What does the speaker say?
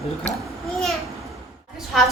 একটু খা।